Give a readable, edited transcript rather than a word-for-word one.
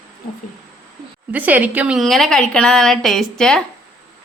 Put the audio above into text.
ഇത് ശരിക്കും ഇങ്ങനെ കഴിക്കണതാണ് ടേസ്റ്റ്.